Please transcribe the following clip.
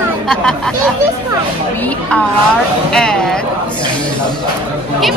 We are at.